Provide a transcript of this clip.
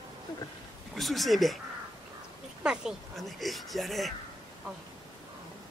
སྐུ་གཟུགས་སེང་པས། སྐུ་གཟུགས་མ་སེང་། ཨ་ནི་ཡ་རེད། ཨོ།